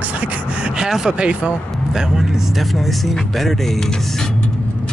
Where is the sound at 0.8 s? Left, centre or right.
Centre.